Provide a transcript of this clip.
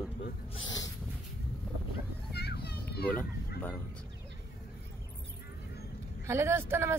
बोला 12। हेलो दोस्तों, नमस्ते।